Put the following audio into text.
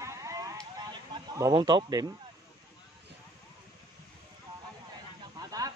Bộ bóng tốt, điểm.